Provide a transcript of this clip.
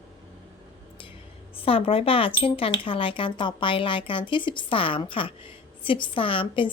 300 บาทเช่นกันค่ะรายการต่อไปรายการที่ 13 ค่ะ 13 เป็น